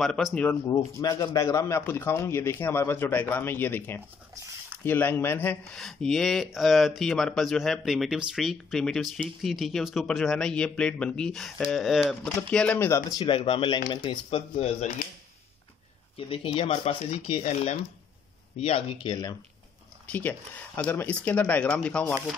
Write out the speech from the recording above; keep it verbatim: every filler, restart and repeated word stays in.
हमारे पास neural groove. मैं अगर डायग्राम में आपको दिखाऊं, ये देखें हमारे पास जो डायग्राम है, ये देखें, ये लैंगमैन है, ये थी हमारे पास जो है primitive streak, primitive streak थी, ठीक है। उसके ऊपर जो है ना ये प्लेट बन गई, मतलब के एल एम में ज़्यादा अच्छी डायग्राम है लैंगमैन के निस्बत ज़रिए। ये देखें, ये हमारे पास है जी के एल एम, ये आ गई के एल एम, ठीक है। अगर मैं इसके अंदर डायग्राम दिखाऊं आपको।